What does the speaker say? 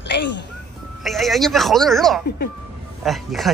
哎，哎呀呀，你别好的人了。哎，你看。